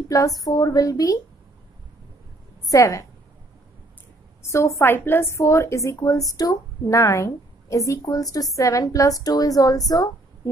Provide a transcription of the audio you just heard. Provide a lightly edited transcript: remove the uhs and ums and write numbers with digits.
Plus 4 will be 7. So 5 plus 4 is equals to 9 is equals to 7 plus 2 is also